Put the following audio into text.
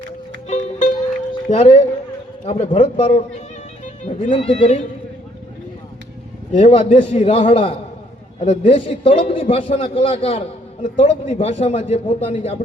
ત્યારે આપણે ભરત બારોટને વિનંતી કરી કે એવા દેશી રાહડા અને દેશી તળપદી ભાષાના કલાકાર અને તળપદી ભાષામાં જે પોતાની આપણે.